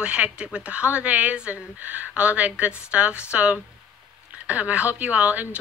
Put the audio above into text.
Hectic with the holidays and all of that good stuff. So I hope you all enjoy.